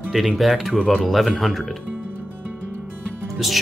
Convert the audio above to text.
dating back to about 1100. This